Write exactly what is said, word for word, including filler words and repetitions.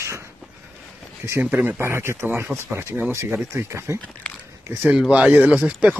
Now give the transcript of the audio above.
Que siempre me paro aquí a tomar fotos para chingar un cigarrito y café, que es el Valle de los Espejos.